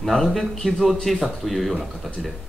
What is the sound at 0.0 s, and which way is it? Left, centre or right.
Speech, centre.